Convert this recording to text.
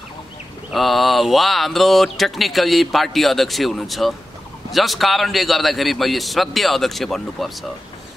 उहाँ हाम्रो technically party अध्यक्ष हुनुहुन्छ, जस कारणले गर्दाखेरि मैले श्रद्धेय अध्यक्ष भन्नुपर्छ।